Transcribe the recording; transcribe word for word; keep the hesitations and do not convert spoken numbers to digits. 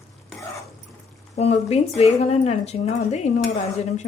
உங்களுக்கு பீன்ஸ் வேகலைன்னு நினச்சிங்கன்னா வந்து இன்னும் ஒரு அஞ்சு நிமிஷம்.